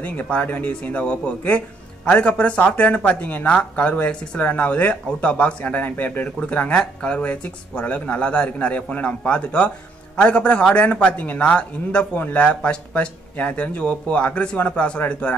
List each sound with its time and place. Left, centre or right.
0.0 s speech: centre